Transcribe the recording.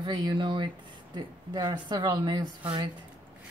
You know it, there are several names for it.